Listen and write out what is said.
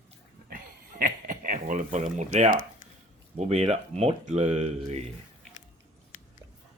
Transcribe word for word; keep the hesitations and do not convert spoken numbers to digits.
พอแล้วพอแล้วหมดแล้ว บ่มีละหมดเลย